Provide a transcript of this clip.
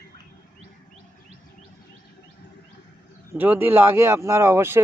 যদি লাগে আপনারা অবশ্যই।